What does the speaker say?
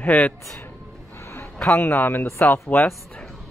Hit Gangnam in the southwest.